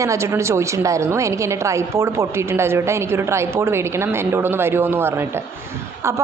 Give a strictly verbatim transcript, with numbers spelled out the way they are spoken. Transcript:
ഞാൻ അജുട്ടനോട് ചോദിച്ചിട്ടുണ്ടായിരുന്നു, എനിക്ക് എന്റെ ട്രൈപ്പോഡ് പൊട്ടിയിട്ടുണ്ട് അജുട്ടാ, എനിക്കൊരു ട്രൈപ്പോഡ് മേടിക്കണം, എന്റെ കൂടെ ഒന്ന് വരുമോ എന്ന് പറഞ്ഞിട്ട്. അപ്പോൾ.